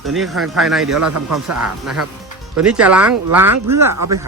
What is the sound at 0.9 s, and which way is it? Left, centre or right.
Speech, right.